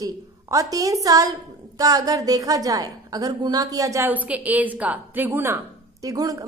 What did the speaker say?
और 3 साल का अगर देखा जाए, अगर गुना किया जाए उसके एज का, त्रिगुण।